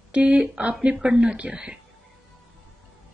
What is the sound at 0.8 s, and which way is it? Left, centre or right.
Speech, centre.